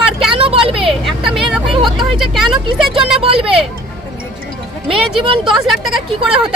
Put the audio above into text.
আর কেন বলবে? একটা মেয়ের এরকম হত্যা হয়েছে কেন, কিসের জন্য বলবে? মেয়ের জীবন 10 লাখ টাকা কি করে হতে?